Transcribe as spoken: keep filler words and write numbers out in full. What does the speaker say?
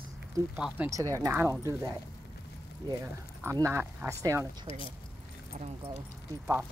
Deep off into there. Now, I don't do that. Yeah, I'm not. I stay on the trail. I don't go deep off.